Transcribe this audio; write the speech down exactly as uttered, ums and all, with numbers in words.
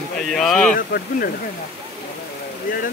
అయ్యో పట్టుకున్నాడు.